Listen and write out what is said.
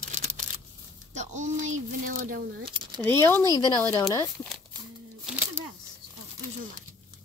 The only vanilla donut. The only vanilla donut. Where's the rest? Oh, there's one left.